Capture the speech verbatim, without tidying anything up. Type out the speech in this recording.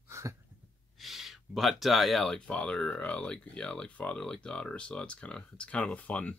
But, uh, yeah, like father, uh, like, yeah, like father, like daughter. So that's kinda, it's kind of a fun,